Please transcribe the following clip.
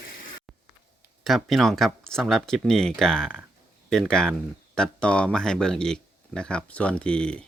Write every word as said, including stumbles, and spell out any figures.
ครับพี่น้องครับสำหรับคลิปนี้ก็ เป็นการตัดต่อมาให้เบิ่งอีกนะครับ ส่วนที่